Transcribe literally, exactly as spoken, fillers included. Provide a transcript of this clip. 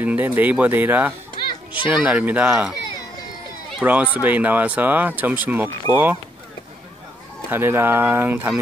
인데 Labor Day라 쉬는 날입니다. 브라운스베이 나와서 점심 먹고 다래랑 담.